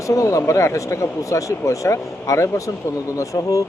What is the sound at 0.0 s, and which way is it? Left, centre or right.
Speech, left.